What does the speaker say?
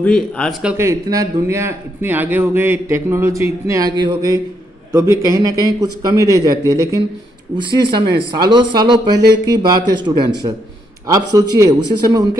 भी आजकल का इतना दुनिया इतनी आगे हो गई, टेक्नोलॉजी इतनी आगे हो गई, तो भी कहीं ना कहीं कुछ कमी रह जाती है। लेकिन उसी समय सालों सालों पहले की बात है स्टूडेंट्स, आप सोचिए उसी समय उनके।